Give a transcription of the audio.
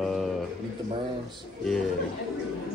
Meet the Browns. Yeah.